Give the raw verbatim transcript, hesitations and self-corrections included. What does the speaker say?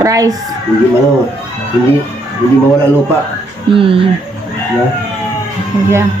Rice. Hindi mano, hindi hindi mawala ang lupa. Hmm. Na? Yeah.